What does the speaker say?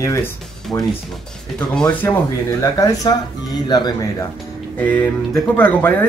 Nieves, buenísimo. Esto, como decíamos, viene la calza y la remera. Después, para acompañar